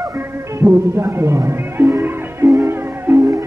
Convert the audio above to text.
To the Jaguar.